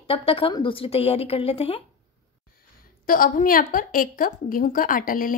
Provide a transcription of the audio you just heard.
तब तक हम दूसरी तैयारी कर लेते हैं। तो अब हम यहाँ पर 1 कप गेहूं का आटा ले लेंगे।